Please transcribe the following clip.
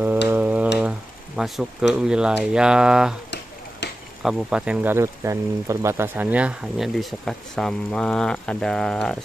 Masuk ke wilayah Kabupaten Garut dan perbatasannya hanya disekat sama ada